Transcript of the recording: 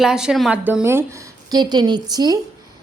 গ্লাসের মাধ্যমে কেটে নিচ্ছি।